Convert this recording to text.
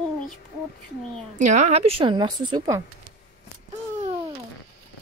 Mich Brot schmieren. Ja, habe ich schon. Machst du super.